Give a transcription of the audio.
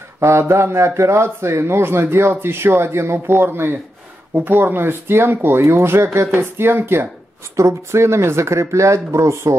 Данной операции нужно делать еще один упорную стенку и уже к этой стенке струбцинами закреплять брусок.